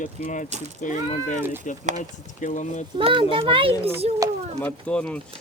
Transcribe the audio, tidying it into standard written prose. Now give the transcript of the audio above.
15 моделі, 15 км Мам, на давай годину. Мотор.